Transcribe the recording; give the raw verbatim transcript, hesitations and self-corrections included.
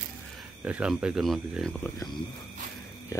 Saya sampai ke rumah kita yang pokoknya. Ya.